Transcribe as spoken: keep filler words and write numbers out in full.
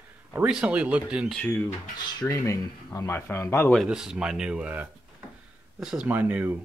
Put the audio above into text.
I recently looked into streaming on my phone. By the way, this is my new, uh, this is my new